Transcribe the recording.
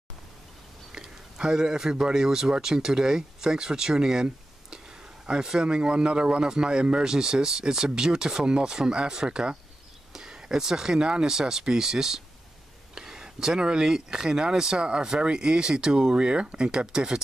Hi there everybody who's watching today. Thanks for tuning in. I'm filming another one of my emergencies. It's a beautiful moth from Africa. It's a Genanissa species. Generally, Genanissa are very easy to rear in captivity.